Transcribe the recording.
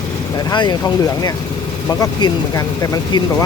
แต่ถ้าอย่างทองเหลืองเนี่ยมันก็กินเหมือนกัน แต่มันกินแบบว่า